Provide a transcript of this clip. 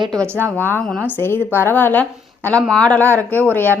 Rate வச்சு தான் வாங்கணும். சரி, இது பரவாயில்ல, நல்லா மாடலாக இருக்குது. ஒரு